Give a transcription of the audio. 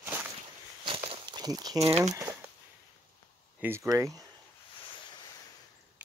Paint can. He's gray.